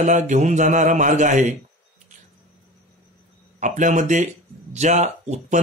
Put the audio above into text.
घेऊन जाणारा मार्ग आहे. आपल्यामध्ये ज्या उत्पन्न.